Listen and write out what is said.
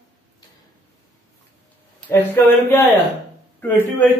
X का value क्या आया 20 बाई।